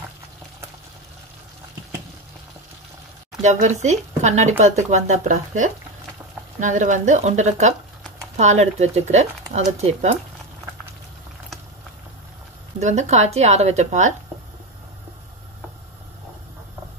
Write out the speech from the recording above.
ஜவ்வரிசி கண்ணாடி பதத்துக்கு வந்த பிறகு நான் அதில் வந்து 1.5 கப் பால் எடுத்து வச்சுக்கிறேன். அதை சேர்ப்பேன். இது வந்து காய்ச்சி ஆற வச்ச பால்.